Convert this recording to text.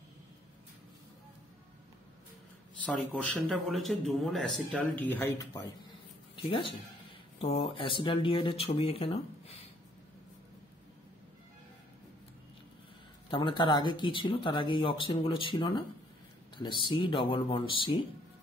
Sorry, কোশ্চেনটা বলেছে 2 মোল acetaldehyde পাই, ঠিক আছে? তো অ্যাসিটালডিহাইডের ছবি এঁকে নাও। তার মানে তার আগে কি ছিল? তার আগে এই অক্সিজেনগুলো ছিল না, তাহলে C double bond C।